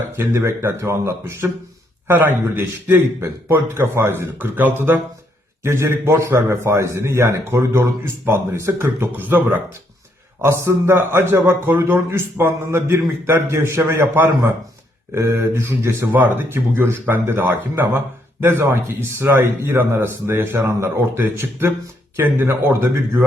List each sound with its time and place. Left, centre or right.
0.2 s a man's voice: right
5.6 s a man's voice: right
10.4 s a man's voice: right